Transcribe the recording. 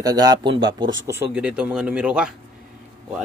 Kagahapon ba, puros kusog yun ito mga numero ha.